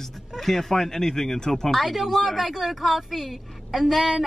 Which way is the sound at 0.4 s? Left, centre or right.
Centre.